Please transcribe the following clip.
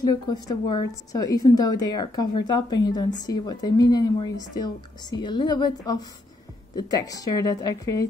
Look with the words. So even though they are covered up and you don't see what they mean anymore, you still see a little bit of the texture that I created.